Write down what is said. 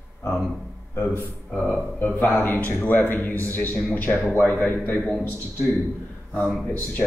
of value to whoever uses it in whichever way they want to do. It suggests.